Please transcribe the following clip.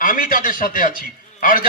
আমি তাদের সাথে আছি। আর।